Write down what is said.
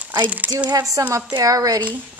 I do have some up there already.